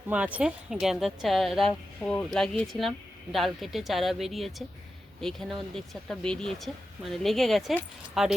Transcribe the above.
মাছে গেঁদার চারা ও লাগিয়েছিলাম, ডাল কেটে চারা বেরিয়েছে। এখানেও দেখছি একটা বেরিয়েছে, মানে লেগে গেছে। আর।